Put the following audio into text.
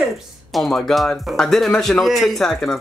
Oh my god. I didn't mention no Tic Tac in them.